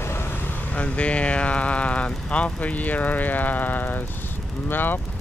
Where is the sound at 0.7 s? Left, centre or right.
Left.